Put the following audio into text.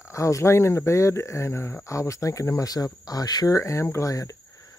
I was laying in the bed and I was thinking to myself, I sure am glad.